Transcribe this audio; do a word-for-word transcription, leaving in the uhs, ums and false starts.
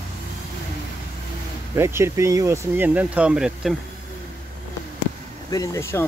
Ve kirpinin yuvasını yeniden tamir ettim. Benim de şans.